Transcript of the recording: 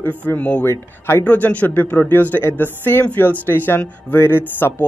If we move it, hydrogen should be produced at the same fuel station where it's supposed.